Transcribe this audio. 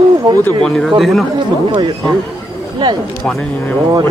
ऊ त्यो बनिरहेको देखेन भने नि।